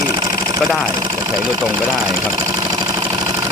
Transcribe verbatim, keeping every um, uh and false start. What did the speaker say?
ก็ได้จากแผงโดยตรงก็ได้ครับ